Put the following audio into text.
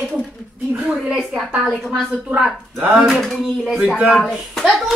Cu figurile astea tale, că m-am săturat de nebuniile astea tale. Dar tu.